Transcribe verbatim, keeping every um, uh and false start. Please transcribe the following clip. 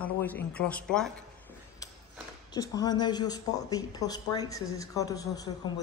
Alloys in gloss black. Just behind those you'll spot the plus brakes, as this car does also come with